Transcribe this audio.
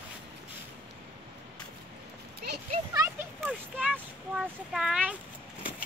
This might be for Sasquatch, guys.